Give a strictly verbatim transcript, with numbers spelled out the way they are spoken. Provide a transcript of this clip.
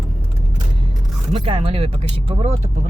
Вмикаємо лівий показчик повороту.